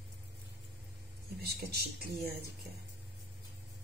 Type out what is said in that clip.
باش كتشد ليا هذيك.